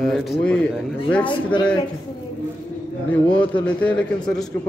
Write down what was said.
वही वैक्स की तरह है। नहीं, वो तो लेते हैं, लेकिन सर इसके ऊपर।